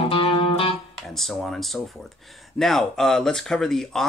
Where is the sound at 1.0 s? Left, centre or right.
Centre.